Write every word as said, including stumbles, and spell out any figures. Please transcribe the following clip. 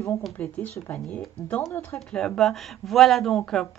Vont compléter ce panier dans notre club. Voilà donc.